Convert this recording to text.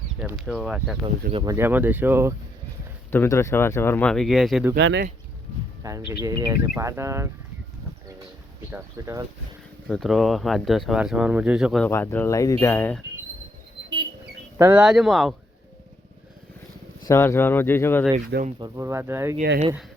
કેમ છો? આશા કરું છું કે મજામાં દેશો. તો મિત્રો, સવાર સવારમાં આવી ગયા છે દુકાને, કારણ કે જઈ રહ્યા છે પાટણ આપણે પિતા હોસ્પિટલ. મિત્રો, આજ તો સવાર સવારમાં જોઈ શકો છો, વાદળ લાવી દીધા છે. તમે આજે હું આવ. સવાર સવારમાં જોઈ શકો છો, એકદમ ભરપૂર વાદળ આવી ગયા છે.